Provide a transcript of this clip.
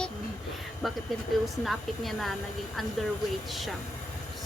Bakit ganito yung sinapit niya na naging underweight siya?